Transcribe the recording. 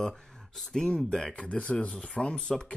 Steam Deck. This is from